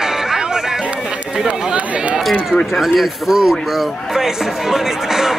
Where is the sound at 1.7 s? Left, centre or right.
Right.